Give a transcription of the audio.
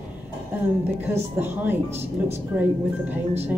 Because the height looks great with the painting.